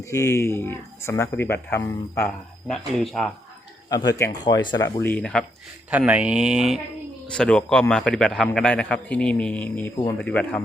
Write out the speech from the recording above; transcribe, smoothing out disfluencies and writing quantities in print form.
ที่สำนักปฏิบัติธรรมป่าณลือชา อำเภอแก่งคอยสระบุรีนะครับ ท่านไหน สะดวกก็มาปฏิบัติธรรมกันได้นะครับ ที่นี่มีผู้มาปฏิบัติธรรม